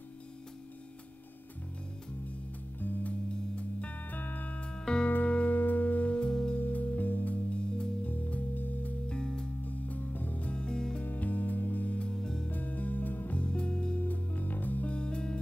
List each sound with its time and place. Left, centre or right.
2.8 s music: left; by 5.0 s centre
5.1 s music: left
6.1 s music: centre
6.6 s music: left
7.5 s music: centre
8.0 s music: left
9.1 s music: centre
9.7 s music: left; by 11.0 s centre
11.0 s music: left
12.2 s music: centre
12.4 s music: left
13.4 s music: left
13.9 s music: left
15.0 s music: centre